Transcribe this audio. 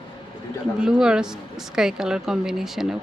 Blue আর sky colour কম্বিনেশনে।